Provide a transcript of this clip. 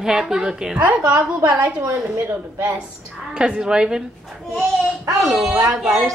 Happy looking. I like all of them, but I like the one in the middle the best. Because he's waving? I don't know why, but I just